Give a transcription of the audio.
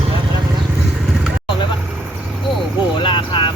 บอกเลยว่า โอ้โห ราคา